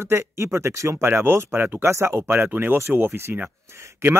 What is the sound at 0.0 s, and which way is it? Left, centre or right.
Speech, right.